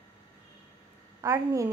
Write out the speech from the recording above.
আর নিয়ে